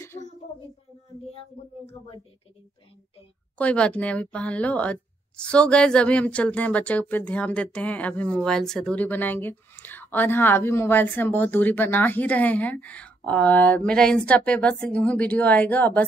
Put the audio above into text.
आप अभी पहना दिया, हम गुनगुन का बर्थडे के दिन पहनते हैं। कोई बात नहीं, अभी पहन लो। और सो गाइज अभी हम चलते हैं, बच्चे पे ध्यान देते हैं, अभी मोबाइल से दूरी बनाएंगे। और हाँ, अभी मोबाइल से हम बहुत दूरी बना ही रहे हैं। और मेरा इंस्टा पे बस यूं ही वीडियो आएगा और बस।